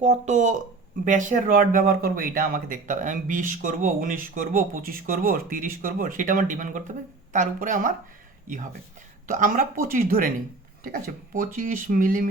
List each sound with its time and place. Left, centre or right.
0.0 s speech: right
11.3 s speech: right